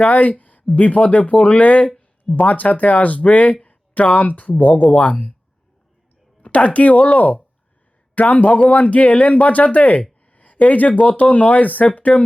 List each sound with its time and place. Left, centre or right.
0.1 s speech: left
4.9 s speech: left
6.4 s speech: left